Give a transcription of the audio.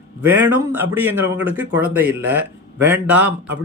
வேணும் அப்படிங்கிறவங்களுக்கு குழந்தை இல்லை, வேண்டாம்.